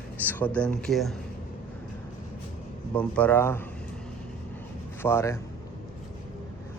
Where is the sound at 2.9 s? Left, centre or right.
Centre.